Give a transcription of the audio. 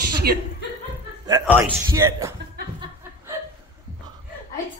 Shit. Oh, shit. I